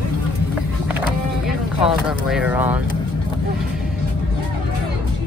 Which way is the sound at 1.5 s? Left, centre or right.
Centre.